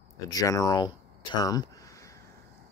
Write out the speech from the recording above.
A general term.